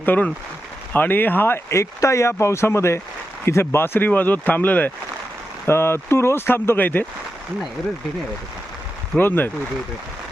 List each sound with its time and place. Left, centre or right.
0.0 s speech: left
1.8 s speech: left
5.6 s speech: left
9.1 s speech: left